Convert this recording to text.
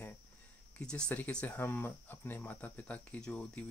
हैं कि जिस तरीके से हम अपने माता पिता की जो दी हुई।